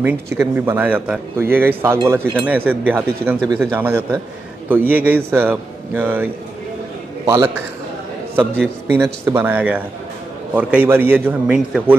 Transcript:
Mint chicken भी बनाया जाता है। तो ये गाइस साग वाला चिकन है, ऐसे देहाती चिकन से भी इसे जाना जाता है। तो ये गाइस पालक सब्जी स्पिनच से बनाया गया है और कई बार ये जो है मिंट से, होल।